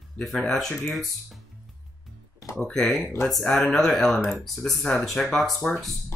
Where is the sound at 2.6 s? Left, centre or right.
Centre.